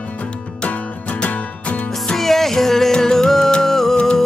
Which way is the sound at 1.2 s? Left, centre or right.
Left.